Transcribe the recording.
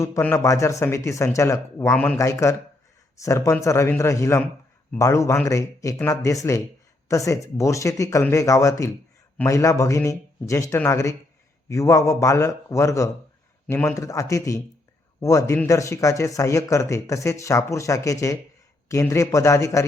उत्पन्न बाजार समिती संचालक वामन गायकर, सरपंच रवींद्र हिलम, बाळू भांगरे, एकनाथ देसले तसेच बोरशेती कलंबे गावातील महिला भगिनी, ज्येष्ठ नागरिक, युवा व बालक वर्ग, निमंत्रित अतिथी व दिनदर्शिकाचे सहाय्यकर्ते तसेच शहापूर शाखेचे केंद्रीय पदाधिकारी.